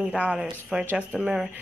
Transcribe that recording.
$20 for just a mirror.